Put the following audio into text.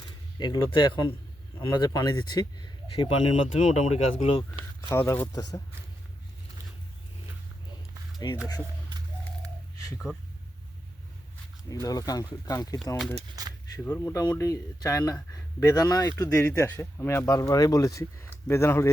এগুলোতে এখন আমরা যে পানি দিচ্ছি সেই পানির মাধ্যমে মোটামুটি গাছগুলো খাওয়া দাওয়া করতেছে। এই দর্শক শিকড়, এগুলো হলো কাঙ্ক্ষিত আমাদের শিকড়। মোটামুটি চায়না বেদানা একটু দেরিতে আসে, আমি বারবারই বলেছি বেদানা হলো।